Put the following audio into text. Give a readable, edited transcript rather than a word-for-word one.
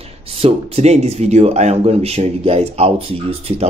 So today in this video, I am going to be showing you guys how to use Twitter.